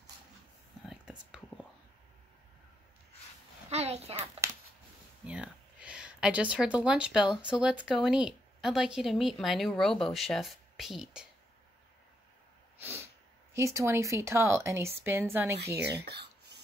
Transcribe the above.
I like this pool. I like that. Yeah. I just heard the lunch bell, so let's go and eat. I'd like you to meet my new RoboChef, Pete. He's 20 feet tall and he spins on a gear.